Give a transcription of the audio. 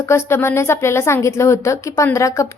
कस्टमरनेच आपल्याला सांगितलं होतं की 15 कप.